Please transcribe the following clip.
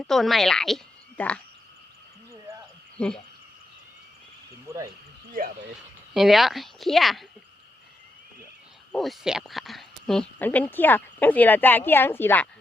ต้นไม้หลายจ้ะ กินบ่ได้เหี้ยไป นี่แหล้วเคี้ย โอ้แสบค่ะ นี่ มันเป็นเคี้ยจังสีละจ้าเคี้ยจังสีละ